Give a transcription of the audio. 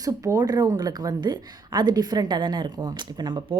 போடுறவங்களுக்கு வந்து அது டிஃப்ரெண்ட்டாக தானே இருக்கும். இப்போ நம்ம.